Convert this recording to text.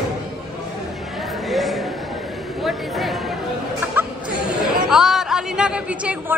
What is it? और अलीना के पीछे एक।